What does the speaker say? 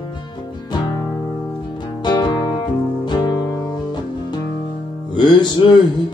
They say.